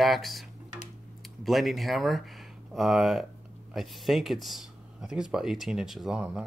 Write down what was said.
Blending hammer. I think it's about 18 inches long. I'm not